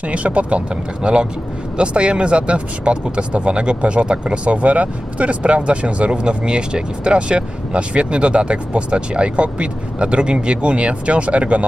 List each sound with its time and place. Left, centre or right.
0.1 s speech: right